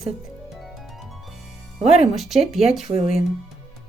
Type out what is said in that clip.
Варимо ще 5 хвилин.